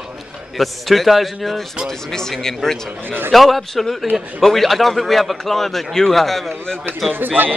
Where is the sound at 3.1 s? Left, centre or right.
Right.